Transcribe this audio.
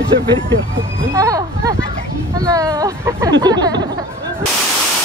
It's a video. Oh, hello.